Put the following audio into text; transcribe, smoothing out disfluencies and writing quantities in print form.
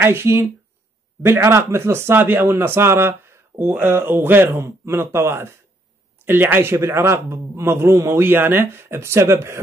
عايشين بالعراق مثل الصابئة والنصارى وغيرهم من الطوائف اللي عايشة بالعراق مظلومة ويانا بسبب.